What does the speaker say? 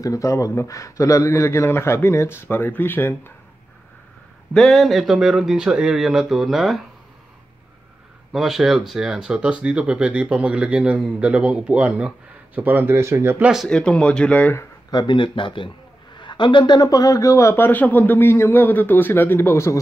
Tinatawag, no? So, nilagyan lang na cabinets para efficient. Then, ito meron din sa area na to na mga shelves. Ayan. So, tapos dito pwede pa maglagay ng dalawang upuan, no? So, parang dresser niya. Plus, itong modular cabinet natin. Ang ganda ng pagkagawa. Para siyang condominium nga kung tutuusin natin, di ba? Usong-uso.